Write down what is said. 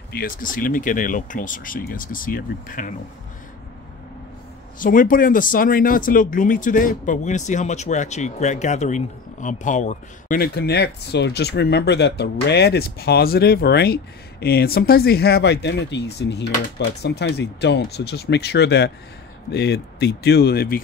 If you guys can see, let me get it a little closer so you guys can see every panel. So we're putting it on the sun right now. It's a little gloomy today, but we're gonna see how much we're actually gathering power. We're gonna connect, so just remember that the red is positive, all right? And sometimes they have identities in here, but sometimes they don't. So just make sure that they do. If you